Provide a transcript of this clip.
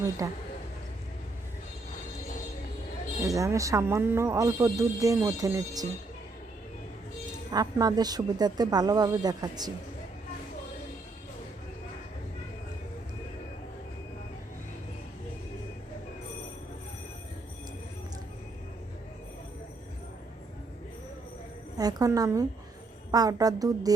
এটা এই যে আমি সামান্য অল্প দুধ দিয়ে মথে নিচ্ছি, আপনাদের সুবিধাতে ভালোভাবে দেখাচ্ছি। এখন আমি পাউডার দুধ দিয়ে।